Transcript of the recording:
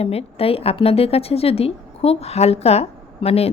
তাই আপনাদের কাছে যদি খুব হালকা মানে